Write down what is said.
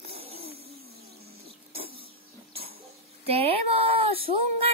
Tenemos un